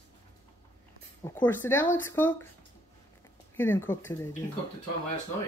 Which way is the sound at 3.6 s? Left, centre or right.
Centre.